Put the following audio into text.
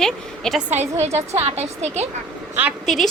এটা সাইজ হয়ে যাচ্ছে 28 থেকে 38।